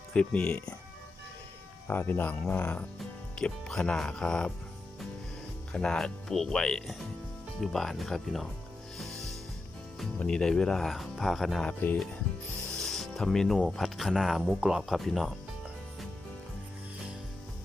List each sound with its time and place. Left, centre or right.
0.1 s speech: centre
1.9 s speech: left
3.3 s speech: centre
5.7 s speech: centre
10.2 s speech: centre
10.8 s speech: centre
11.8 s speech: left
12.7 s music: centre
13.8 s speech: centre
14.9 s speech: centre